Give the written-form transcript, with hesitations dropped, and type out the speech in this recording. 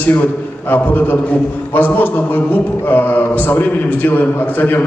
Под этот ГУП. Возможно, мы ГУП со временем сделаем акционерным.